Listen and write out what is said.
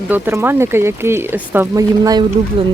До термальника, який став моїм найулюбленішим.